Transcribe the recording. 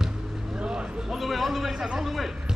All the way, all the way, son, all the way.